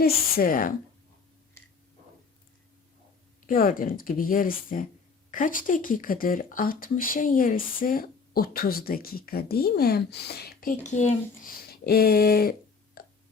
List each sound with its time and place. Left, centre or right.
0.0 s speech: left
3.4 s speech: left